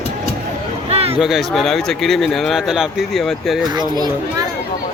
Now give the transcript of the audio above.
જો ગાઈસ, પહેલા આવી ચકીડી મેં નાના હતા આવતી હતી, હવે અત્યારે જોવા મળે.